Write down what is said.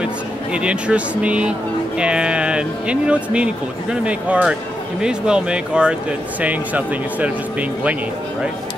It interests me, and you know, it's meaningful. If you're going to make art, you may as well make art that's saying something instead of just being blingy, right?